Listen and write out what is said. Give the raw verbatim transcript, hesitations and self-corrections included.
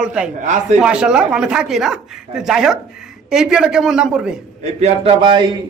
Time. আছে। মাশাআল্লাহ, মানে থাকে না। তো যাই হোক, এই পেয়ারটা কেমন দাম পড়বে? এই পেয়ারটা ভাই।